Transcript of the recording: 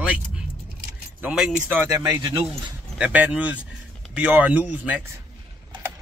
Late. Don't make me start that major news, that Baton Rouge BR Newsmax.